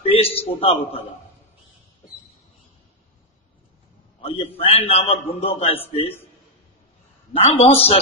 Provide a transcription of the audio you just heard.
Space छोटा होता जा रहा है और ये फैन नामक गुंडों का स्पेस, नाम बहुत।